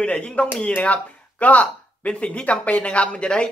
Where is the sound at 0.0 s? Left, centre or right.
Centre.